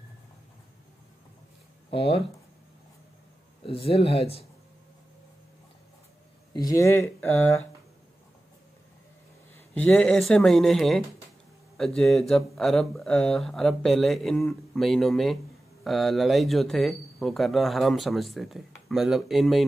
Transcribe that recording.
और ज़िलहज, ये ऐसे महीने हैं जब अरब पहले इन महीनों में लड़ाई जो थे वो करना हराम समझते थे। मतलब इन महीनों।